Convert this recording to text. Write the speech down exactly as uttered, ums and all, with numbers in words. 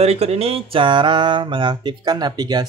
Berikut ini cara mengaktifkan aplikasi.